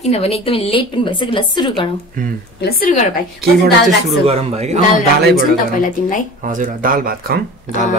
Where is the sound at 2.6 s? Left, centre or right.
Left.